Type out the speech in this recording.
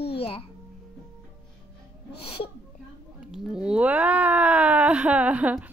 Wow.